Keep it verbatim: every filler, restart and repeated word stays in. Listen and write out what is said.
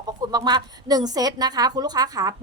พระคุณมากๆหนึ่งเซตนะคะ คุณลูกค้าขา